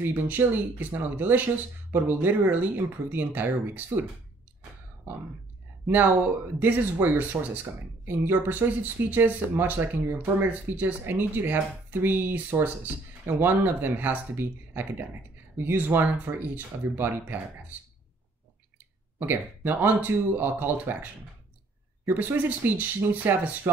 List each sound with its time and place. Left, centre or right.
0.0 s speech: right
6.6 s speech: right
19.1 s speech: right